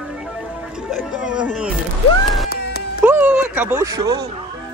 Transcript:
Que legal, Erlândia. Acabou o show.